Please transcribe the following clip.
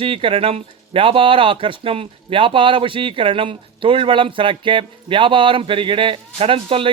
வசீகரணம், வியாபார ஆகர்ஷணம், வியாபார வசீகரணம், தொழில் வளம் சிறக்க, வியாபாரம் பெருகிட, கடன் தொல்லை.